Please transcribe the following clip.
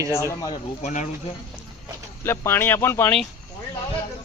મારે રૂપ બનાવવું છે. એટલે પાણી આપો ને, પાણી.